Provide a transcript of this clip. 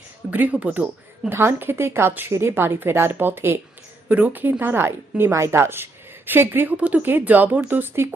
গৃহবধূ ধান খেতে কাজ সেরে বাড়ি ফেরার পথে রুখে দাঁড়ায় নিমাই দাস। সে গৃহবধূকে জবরদস্তি।